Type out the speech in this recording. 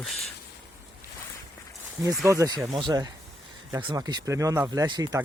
Nie zgodzę się, może jak są jakieś plemiona w lesie i tak.